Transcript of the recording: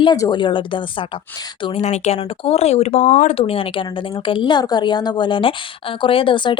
ജോലിയുള്ളൊരു ദിവസമാട്ടോ. തുണി നനയ്ക്കാനുണ്ട്, കുറേ ഒരുപാട് തുണി നനയ്ക്കാനുണ്ട്. നിങ്ങൾക്ക് എല്ലാവർക്കും അറിയാവുന്ന പോലെ തന്നെ കുറേ ദിവസമായിട്ട്.